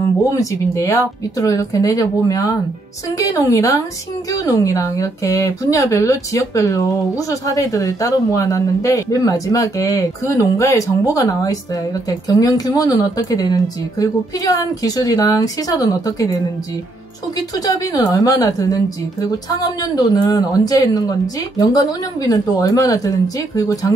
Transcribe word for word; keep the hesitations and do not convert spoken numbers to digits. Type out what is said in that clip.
모음집인데요. 밑으로 이렇게 내려보면 승계농이랑 신규농이랑 이렇게 분야별로 지역별로 우수 사례들을 따로 모아놨는데 맨 마지막에 그 농가의 정보가 나와 있어요. 이렇게 경영 규모는 어떻게 되는지, 그리고 필요한 기술이랑 시설은 어떻게 되는지, 초기 투자비는 얼마나 드는지, 그리고 창업연도는 언제 했는 건지, 연간 운영비는 또 얼마나 드는지, 그리고 장